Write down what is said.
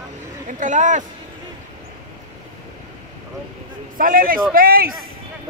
Entra last. Sale el space.